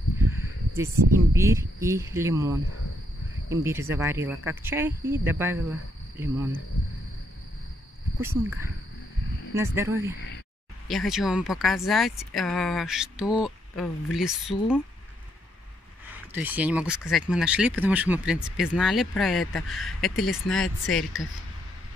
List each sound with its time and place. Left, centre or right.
0.9 s a woman's voice: right
1.3 s speech: centre
8.2 s speech: centre
16.3 s speech: centre